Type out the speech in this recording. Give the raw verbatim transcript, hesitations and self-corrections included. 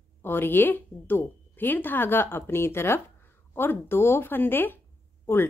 और ये दो, फिर धागा अपनी तरफ और दो फंदे उल्टे।